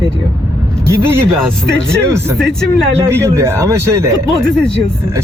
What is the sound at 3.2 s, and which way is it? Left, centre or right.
Speech, centre.